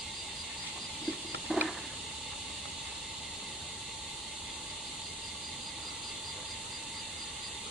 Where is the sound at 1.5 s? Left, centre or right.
Centre.